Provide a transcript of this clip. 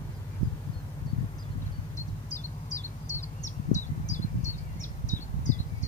(no speech)